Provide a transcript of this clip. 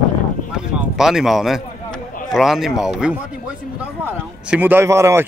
Pra animal, né? Pra animal, viu? Se mudar o varão. Se mudar o varão aqui.